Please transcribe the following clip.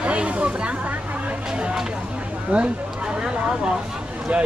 ហើយ។